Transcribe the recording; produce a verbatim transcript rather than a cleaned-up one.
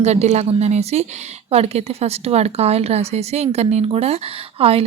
గడ్డిలాగా ఉందనేసి వాడికైతే ఫస్ట్ వాడికి ఆయిల్ రాసేసి ఇంకా నేను కూడా ఆయిల్.